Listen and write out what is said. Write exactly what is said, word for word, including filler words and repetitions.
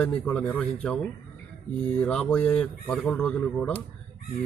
కూడా నిర్వహించాము. ఈ రాబోయే పదకొండు రోజులు కూడా ఈ.